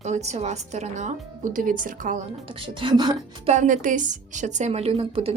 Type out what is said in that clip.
Лицьова сторона буде відзеркалена, так що треба впевнитись, що цей малюнок буде.